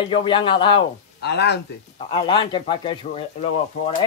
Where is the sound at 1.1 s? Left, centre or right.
Left.